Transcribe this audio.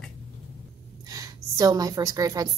So my first grade friends,